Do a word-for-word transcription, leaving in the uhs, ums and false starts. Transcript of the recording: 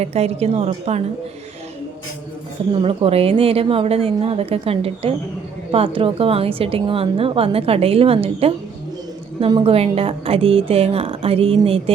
തിരക്കായിരിക്കുമെന്ന് ഉറപ്പാണ്. അപ്പം നമ്മൾ കുറേ നേരം അവിടെ നിന്ന് അതൊക്കെ കണ്ടിട്ട് പാത്രമൊക്കെ വാങ്ങിച്ചിട്ടിങ്ങ് വന്ന് വന്ന് കടയിൽ വന്നിട്ട് നമുക്ക് വേണ്ട അരി, തേങ്ങ, അരി, നെയ്യ്.